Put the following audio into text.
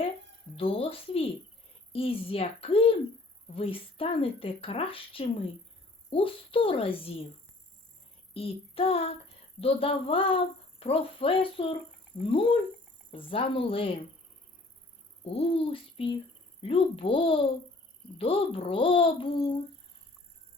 Досвід, із яким ви станете кращими у 100 разів. І так додавав професор нуль за нулем. Успіх, любов, добробут.